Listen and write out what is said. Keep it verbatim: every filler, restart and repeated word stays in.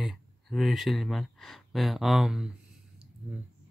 Very silly, man. But yeah, um.